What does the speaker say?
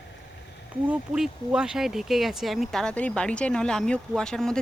পুরোপুরি কুয়াশায় ঢেকে গেছে। আমি তাড়াতাড়ি বাড়ি যাই, নাহলে আমিও কুয়াশার মধ্যে।